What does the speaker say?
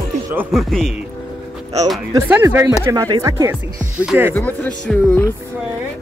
Show me. Oh, the sun is very much in my face. I can't see shit. We can zoom into the shoes.